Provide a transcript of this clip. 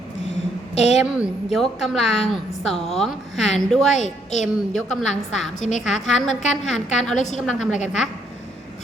M ยกกำลัง 2 หารด้วย m ยกกำลัง 3 ใช่ไหมคะฐานเหมือนกันหารกันเอาเลขชี้กำลังทำอะไรกันคะ?